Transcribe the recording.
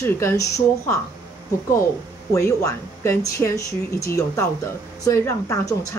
跟说话不够委婉、跟谦虚以及有道德，所以让大众。